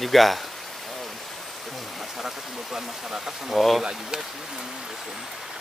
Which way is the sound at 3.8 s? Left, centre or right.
Centre.